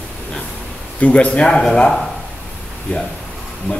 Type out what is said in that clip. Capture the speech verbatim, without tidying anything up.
Nah, tugasnya adalah ya.